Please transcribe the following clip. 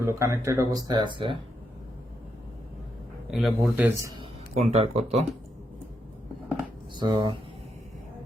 Connected অবস্থায় আছে। এগুলো ভোল্টেজ কোনটার কত। সো।